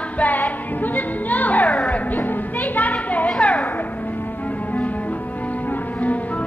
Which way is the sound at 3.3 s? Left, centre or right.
Left.